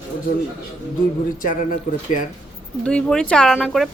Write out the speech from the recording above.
ওজন 2 ভরি 4 আনা করে পেয়ার। 2 ভরি 4 আনা করে।